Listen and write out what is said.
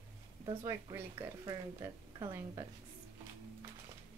Those work really good for the coloring books.